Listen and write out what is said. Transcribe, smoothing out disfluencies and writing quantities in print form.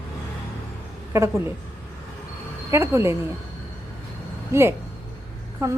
കിടക്കൂലേ? കിടക്കൂലേ നീ? ഇല്ലേ? കണ്ണ.